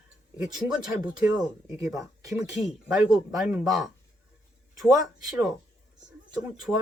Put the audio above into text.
이게 중간 잘 못해요. 이게 막 기면 기 말고 말면 마. 좋아? 싫어. 조금 좋아.